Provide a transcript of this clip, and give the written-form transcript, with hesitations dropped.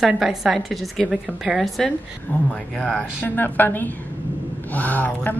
Side by side to just give a comparison. Oh my gosh. Isn't that funny? Wow.